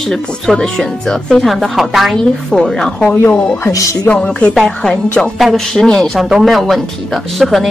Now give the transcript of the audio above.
是不错的选择，非常的好搭衣服，然后又很实用，又可以戴很久，戴个10年以上都没有问题的，适合那。